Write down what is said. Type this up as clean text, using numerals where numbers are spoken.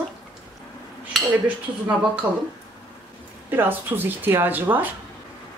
Şöyle bir tuzuna bakalım. Biraz tuz ihtiyacı var.